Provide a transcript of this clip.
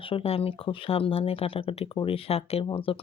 আসলে আমি খুব সাবধানে কাটাকাটি করি, শাকের মতো।